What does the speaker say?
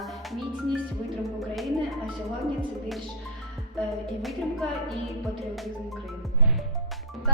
Міцність, витримку країни, а сьогодні це більш і витримка, і патріотизм України.